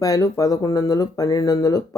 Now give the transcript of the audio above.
రూపాయలు, 1100, 1200.